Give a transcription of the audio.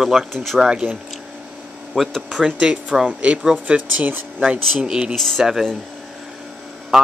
Reluctant Dragon, with the print date from April 15th, 1987.